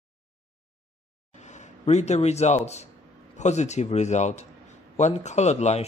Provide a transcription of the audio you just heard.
Read the results. Positive result. One colored line.